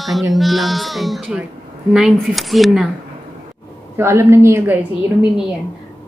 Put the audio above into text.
Kanyang lungs and heart. 9:15 na. So, alam na niya guys, iinumin niya yan.